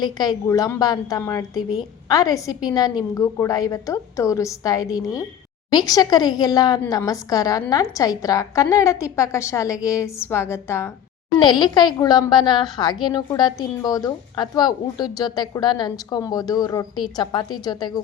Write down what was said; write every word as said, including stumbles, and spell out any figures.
ನೆಲ್ಲಿಕಾಯಿ ಗುಳಂಬ ಅಂತ ಮಾಡ್ತೀವಿ. ಆ ರೆಸಿಪಿನ ನಿಮಗೂ ಕೂಡ ಇವತ್ತು ತೋರಿಸ್ತಾ ಇದ್ದೀನಿ. ವೀಕ್ಷಕರಿಗೆಲ್ಲ ನಮಸ್ಕಾರ, ನಾನು ಚೈತ್ರ, ಕನ್ನಡತಿ ಪಾಕಶಾಲೆಗೆ ಸ್ವಾಗತ. ನೆಲ್ಲಿಕಾಯಿ ಗುಳಂಬನ ಹಾಗೇನೂ ಕೂಡ ತಿನ್ಬೋದು ಅಥವಾ ಊಟದ ಜೊತೆ ಕೂಡ ನಂಚ್ಕೊಬೋದು, ರೊಟ್ಟಿ ಚಪಾತಿ ಜೊತೆಗೂ.